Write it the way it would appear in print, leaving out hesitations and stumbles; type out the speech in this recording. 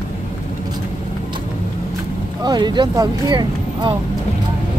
Oh, you don't have here. Oh.